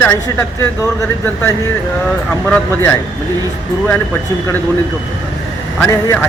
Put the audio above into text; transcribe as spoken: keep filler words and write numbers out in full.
ऐंशी टक्के गोरगरीब जनता ही अ, अंबरनाथमध्ये आहे, म्हणजे ही पूर्व आणि पश्चिमकडे दोन्ही होतात आणि ही.